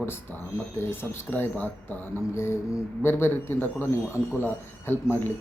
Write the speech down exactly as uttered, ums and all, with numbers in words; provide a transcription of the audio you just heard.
ಕೊಡಿಸ್ತಾ ಮತ್ತು ಸಬ್ಸ್ಕ್ರೈಬ್ ಆಗ್ತಾ ನಮಗೆ ಬೇರೆ ಬೇರೆ ರೀತಿಯಿಂದ ಕೂಡ ನೀವು ಅನುಕೂಲ ಹೆಲ್ಪ್ ಮಾಡಲಿಕ್ಕೆ.